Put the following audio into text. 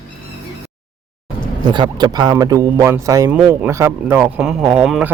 นะครับจะพามาดูบอนไซโมกนะครับ ดอกหอมๆนะค